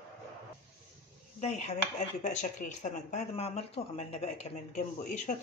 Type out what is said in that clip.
ده يا حبايب قلبي بقى شكل السمك بعد ما عملته. عملنا بقى كمان جنبه إيه شوية.